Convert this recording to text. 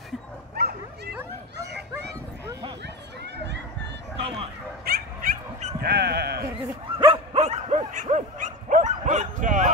Go on. Yes. Good job.